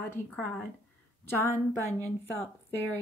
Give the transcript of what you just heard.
He cried. John Bunyan felt very